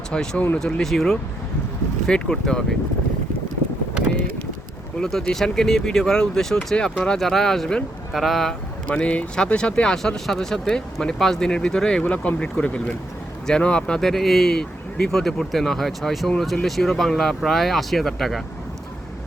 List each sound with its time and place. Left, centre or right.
0.1 s speech: centre
4.9 s speech: centre
8.9 s speech: centre